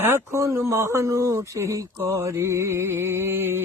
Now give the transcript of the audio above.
এখন মানুষ করে।